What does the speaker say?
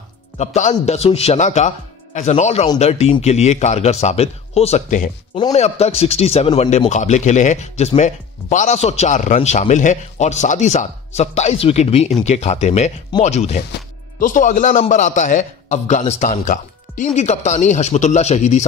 कप्तान Dasun Shanaka as an allrounder team के लिए कारगर साबित हो सकते हैं। उन्होंने अब तक 67 वनडे मुकाबले खेले हैं, जिसमें 1204 रन शामिल हैं और साथ ही साथ 27 विकेट भी इनके खाते में मौजूद हैं। दोस्तों, अगला नंबर आता है अफगानिस्तान का। टीम की कप्तानी हशमतुल्लाह शहीदी।